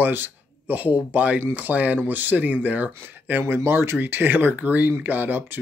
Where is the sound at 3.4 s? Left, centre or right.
Right.